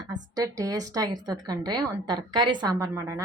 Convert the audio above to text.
ಅಷ್ಟೇ ಟೇಸ್ಟಾಗಿರ್ತದೆ ಕಣ್ರಿ. ಒಂದು ತರಕಾರಿ ಸಾಂಬಾರು ಮಾಡೋಣ.